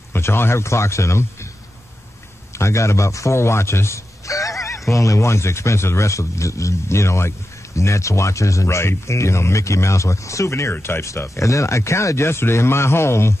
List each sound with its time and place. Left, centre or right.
0.1 s a man's voice: left
2.5 s speech: left